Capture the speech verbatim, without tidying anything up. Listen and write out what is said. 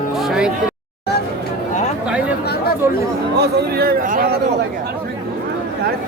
সাঁইত্রিশ।